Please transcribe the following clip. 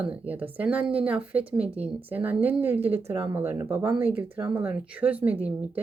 Ya da sen anneni affetmediğin, sen annenle ilgili travmalarını, babanla ilgili travmalarını çözmediğin müddetçe.